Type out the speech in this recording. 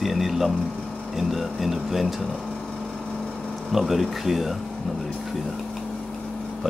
Any lump in the vent or not? Not very clear, not very clear. But